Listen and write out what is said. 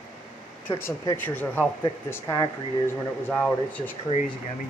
Took some pictures of how thick this concrete is when it was out. It's just crazy. I mean,